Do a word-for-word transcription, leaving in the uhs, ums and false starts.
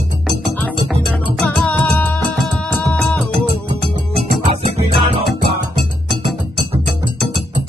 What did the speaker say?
Asukina no pa, oh. Asikwina no pa.